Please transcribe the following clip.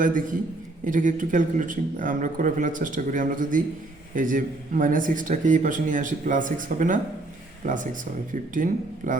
দেখি, এটাকে একটু ক্যালকুলেশন আমরা করে ফেলার চেষ্টা করি। আমরা যদি এই যে মাইনাস এক্সটাকে এই পাশে নিয়ে আসি, প্লাস এক্স হবে না? প্লাস এক্স হবে। 15 প্লাস।